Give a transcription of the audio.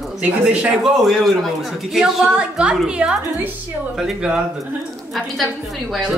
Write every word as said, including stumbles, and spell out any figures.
Tem que deixar igual eu, irmão. Isso aqui que é E eu vou igual a Pi, ó, no estilo. Tá ligado. A Pi tá com frio, ela.